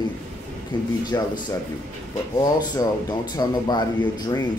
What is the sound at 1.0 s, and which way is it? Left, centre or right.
Speech, centre.